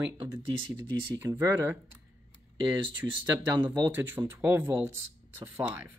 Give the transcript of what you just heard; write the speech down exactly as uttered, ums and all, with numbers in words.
Point of the D C to D C converter is to step down the voltage from twelve volts to five.